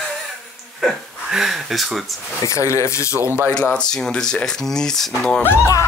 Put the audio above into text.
Is goed. Ik ga jullie eventjes het ontbijt laten zien, want dit is echt niet normaal.